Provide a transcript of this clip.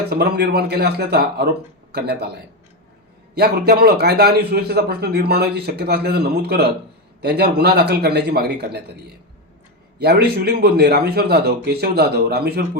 संभ्रम निर्माण केला असल्याचा आरोप करण्यात आला आहे. या कृत्यामुळे कायदा आणि सुव्यवस्थेचा प्रश्न निर्माण होण्याची शक्यता असल्याचं नमूद करत त्यांच्यावर गुन्हा दाखल करण्याची मागणी करण्यात आली आहे. यावेळी शिवलिंग बोधने, रामेश्वर जाधव, केशव जाधव, रामेश्वर.